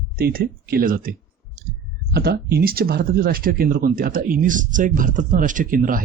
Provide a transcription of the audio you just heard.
ते इथे केले जाते. आता इनिसचे भारतातील राष्ट्रीय केंद्र कोणते? आता इनिसचं एक भारतात पण राष्ट्रीय केंद्र आहे.